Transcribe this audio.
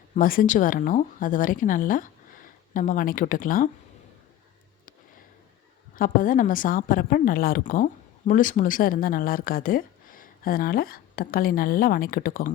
மசிஞ்சு வரணும். அது வரைக்கும் நல்லா நம்ம வணக்கி விட்டுக்கலாம். அப்போ தான் நம்ம சாப்பிட்றப்ப நல்லாயிருக்கும். முழுசு முழுசாக இருந்தால் நல்லா இருக்காது. அதனால் தக்காளி நல்லா வணக்கி விட்டுக்கோங்க.